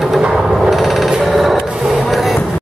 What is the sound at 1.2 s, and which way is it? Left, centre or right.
Rub, centre.